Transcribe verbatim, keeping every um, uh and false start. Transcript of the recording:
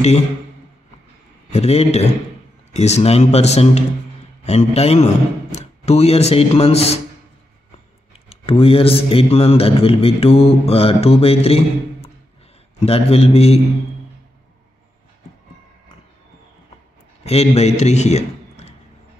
Rate is nine percent and time two years eight months, two years eight months, that will be two, uh, two by three, that will be eight by three here.